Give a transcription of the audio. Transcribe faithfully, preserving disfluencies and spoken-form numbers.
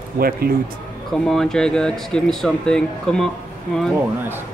Wet loot. Come on, Jagex, give me something. Come on. Come on. Oh, nice.